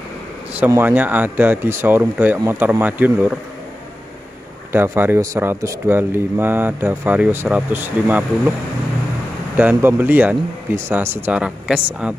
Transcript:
Semuanya ada di showroom Doyok Motor Madiun lur. Ada Vario 125, ada Vario 150, dan pembelian bisa secara cash.